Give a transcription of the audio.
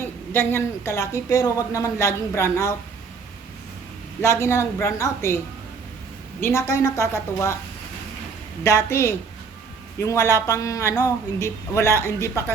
Ganyan kalaki, pero wag naman laging brown out. Lagi na lang brown out eh. Di na kayo nakakatuwa. Dati, yung wala pang ano, hindi pa.